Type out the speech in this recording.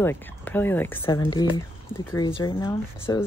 Probably like 70 degrees right now. So it was